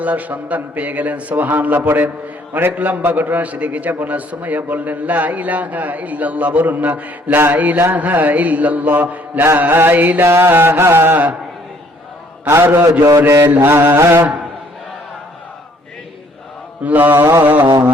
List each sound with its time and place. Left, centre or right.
0.0 s a man's voice: right
2.5 s a man's voice: right
2.7 s a man's voice: right
9.6 s a man's voice: right
10.2 s mantra: right
12.5 s a man's voice: right
13.5 s mantra: right
16.8 s a man's voice: right
17.2 s a man's voice: right
17.4 s a man's voice: right